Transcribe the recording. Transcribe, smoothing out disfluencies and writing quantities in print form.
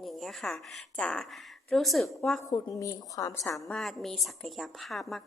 อย่างเงี้ยค่ะ จะรู้สึกว่าคุณมีความสามารถมีศักยภาพ